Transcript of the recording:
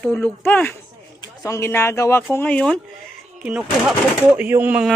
Tulog pa. So, ang ginagawa ko ngayon, kinukuha ko po yung mga